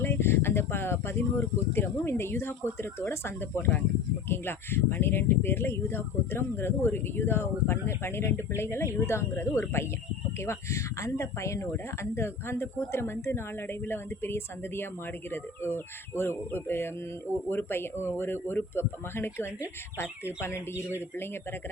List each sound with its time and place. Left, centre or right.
0.0 s speech: left